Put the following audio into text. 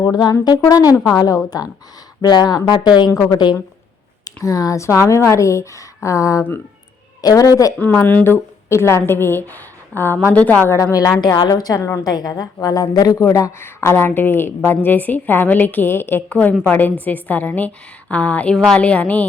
అంటే కూడా నేను ఫాలో అవుతాను. బట్ ఇంకొకటి, స్వామివారి ఎవరైతే మందు ఇట్లాంటివి, మందు తాగడం ఇలాంటి ఆలోచనలు ఉంటాయి కదా, వాళ్ళందరూ కూడా అలాంటివి బంద్ చేసి ఫ్యామిలీకి ఎక్కువ ఇంపార్టెన్స్ ఇస్తారని, ఇవ్వాలి అని.